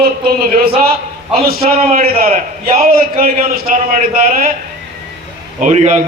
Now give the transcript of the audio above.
41 ದಿವಸ ಅನುಷ್ಠಾನ ಮಾಡಿದ್ದಾರೆ. ಯಾವುದಕ್ಕಾಗಿ ಅನುಷ್ಠಾನ ಮಾಡಿದ್ದಾರೆ? ಅವರಿಗಾಗಿ.